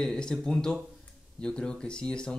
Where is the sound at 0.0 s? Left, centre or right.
Centre.